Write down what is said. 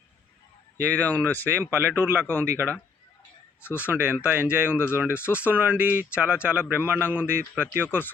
ఏ విధంగా ఉందో సేమ్ పల్లెటూరు లాగా ఉంది ఇక్కడ. చూస్తుంటే ఎంత ఎంజాయ్ ఉందో చూడండి. చూస్తుండండి, చాలా చాలా బ్రహ్మాండంగా ఉంది. ప్రతి ఒక్కరు.